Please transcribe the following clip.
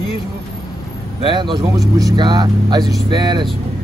Né? Nós vamos buscar as esferas.